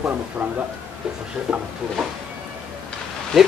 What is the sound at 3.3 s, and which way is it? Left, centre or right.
Speech, centre.